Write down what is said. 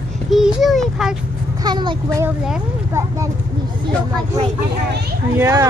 He usually parks kind of like way over there, but then you see him like right here. Yeah.